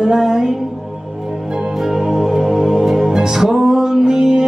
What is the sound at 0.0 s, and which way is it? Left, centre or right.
Music, centre.